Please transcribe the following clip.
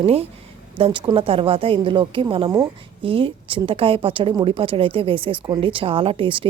దంచుకున్న తర్వాత ఇందులోకి మనము ఈ చింతకాయ పచ్చడి, ముడి పచ్చడి అయితే వేసేసుకోండి. చాలా టేస్టీ.